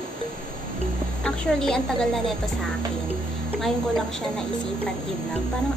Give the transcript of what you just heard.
Actually, ang tagal na nito sa akin. Ngayon ko lang siya naisipan i-vlog. Parang